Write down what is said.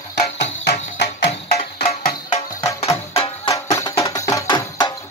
(no speech)